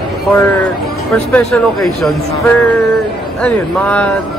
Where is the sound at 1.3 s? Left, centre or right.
Centre.